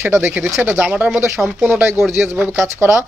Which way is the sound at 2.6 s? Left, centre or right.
Right.